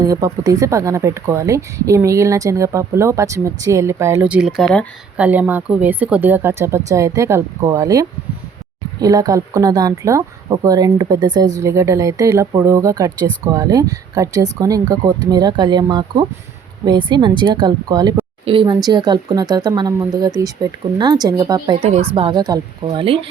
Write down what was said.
శనగపప్పు తీసి పక్కన పెట్టుకోవాలి. ఈ మిగిలిన శనగపప్పులో పచ్చిమిర్చి, ఎల్లిపాయలు, జీలకర్ర, కళ్యమాకు వేసి కొద్దిగా కచ్చపచ్చ అయితే కలుపుకోవాలి. ఇలా కలుపుకున్న దాంట్లో ఒక 2 పెద్ద సైజు ఉల్లిగడ్డలు అయితే ఇలా పొడవుగా కట్ చేసుకోవాలి. కట్ చేసుకొని ఇంకా కొత్తిమీర, కళ్యమాకు వేసి మంచిగా కలుపుకోవాలి. ఇవి మంచిగా కలుపుకున్న తర్వాత మనం ముందుగా తీసి పెట్టుకున్న శనగపప్పు అయితే వేసి బాగా కలుపుకోవాలి.